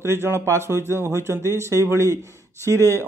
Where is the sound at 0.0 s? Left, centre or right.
Right.